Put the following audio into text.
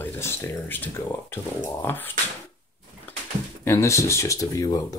Flight of stairs to go up to the loft. And this is just a view out the